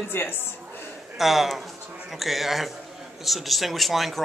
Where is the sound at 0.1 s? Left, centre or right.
Left.